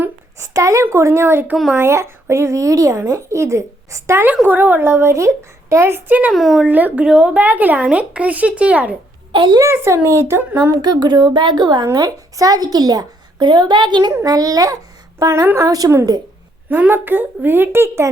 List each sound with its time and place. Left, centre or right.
0.3 s speech: right
4.4 s speech: right
6.1 s a woman's voice: centre
6.3 s speech: centre
6.7 s a woman's voice: right
7.0 s speech: centre
9.3 s a child's voice: right
9.6 s speech: right
10.8 s a woman's voice: right
11.9 s a woman's voice: right
14.1 s a child's voice: right
16.6 s a woman's voice: right